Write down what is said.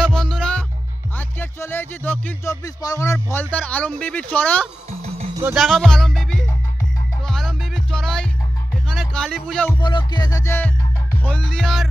বন্ধুরা, আজকে চলে এসেছি দক্ষিণ 24 পরগনার ফলতার আলমবিবির চড়া। তো দেখাবো আলমবিবি। তো আলমবিবির চড়াই এখানে কালী পূজা উপলক্ষে এসেছে হলদিয়ার।